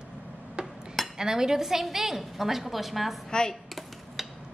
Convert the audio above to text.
And then we do the same thing. 同じことをします。はい。